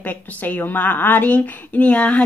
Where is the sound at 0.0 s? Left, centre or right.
Left.